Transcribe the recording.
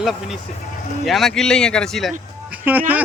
நல்ல ஃபினிஷ். எனக்கு இல்லைங்க கடைசியில்.